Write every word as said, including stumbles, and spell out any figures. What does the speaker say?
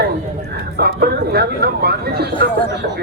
आपण यांना मारण्याची सुद्धा परमिशन.